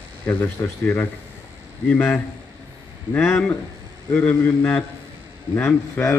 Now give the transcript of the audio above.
Kedves testvérek, íme nem örömünnep, nem.